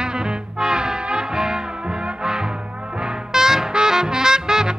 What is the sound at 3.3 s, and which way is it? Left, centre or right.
Music, centre.